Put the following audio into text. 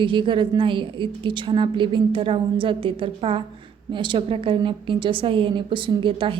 ही गरज नाही, इतकी छान आपली भिंत राहून जाते. तर पहा, मी अशा प्रकारे नॅपकिनच्या साहाय्याने पुसून घेत आहे.